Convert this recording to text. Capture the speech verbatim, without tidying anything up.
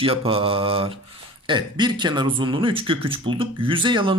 yapar. Evet, bir kenar uzunluğunu üç kök üç bulduk. Yüzey alanı